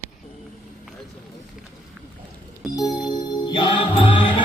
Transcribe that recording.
या.